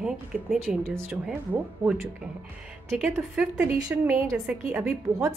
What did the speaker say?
हैं कि कितने चेंजेस जो हैं वो हो चुके हैं। ठीक है, तो फिफ्थ एडिशन में जैसे कि अभी बहुत